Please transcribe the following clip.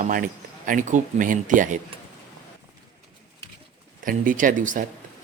प्रामाणिक आणि खूप मेहनती आहेत. थंडीच्या दिवसात.